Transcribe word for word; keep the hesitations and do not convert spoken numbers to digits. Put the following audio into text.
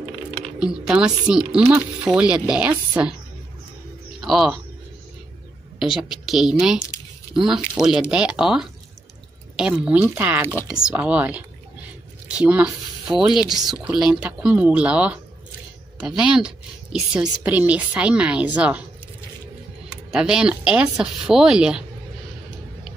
Então, assim, uma folha dessa, ó, eu já piquei, né? Uma folha de, ó, é muita água, pessoal, olha. Que uma folha de suculenta acumula, ó. Tá vendo? E se eu espremer, sai mais, ó. Tá vendo? Essa folha,